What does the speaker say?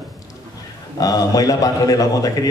महिला पात्रले लगाउँदाखेरि।